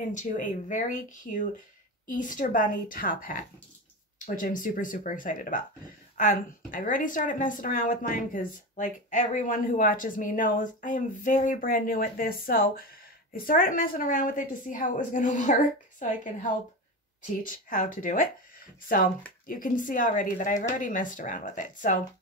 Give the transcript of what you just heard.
Into a very cute Easter Bunny top hat, which I'm super, super excited about. I've already started messing around with mine because, like everyone who watches me knows, I am very brand new at this. So I started messing around with it to see how it was going to work so I can help teach how to do it. So you can see already that I've already messed around with it. So